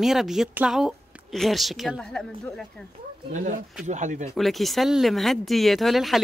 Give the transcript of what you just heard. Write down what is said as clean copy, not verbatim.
بيطلعوا غير شكل. يلا هلا مندوق لك. لا لا اجوا حليبات. ولك يسلم هديات هول الحليب.